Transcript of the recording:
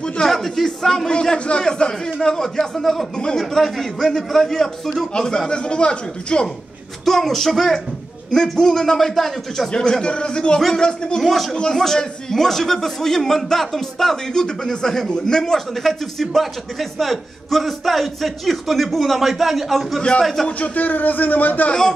Я такий самий, як ви, за цей народ. Я за народ. Ну ви не праві, ви не праві абсолютно. Але ви мене звинувачуєте. В чому? В тому, що ви не були на Майдані в той час, коли Я чотири гинули. рази був, а ви раз не був, тому що була сесія. Може, ви би своїм мандатом стали і люди би не загинули. Не можна, нехай це всі бачать, нехай знають. Користаються ті, хто не був на Майдані, але користаються. Я був чотири рази на Майдані.